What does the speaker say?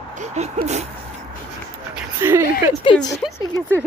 Te cine.